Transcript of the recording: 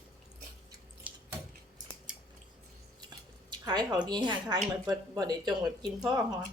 ขายเขาดีแฮงขายเหมือนบ่ได้จงแบบกินพ่อหอ